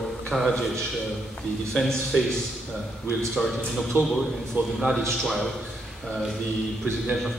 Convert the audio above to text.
Karadzic, the defense phase will start in October, and for the Mladic trial, the presentation of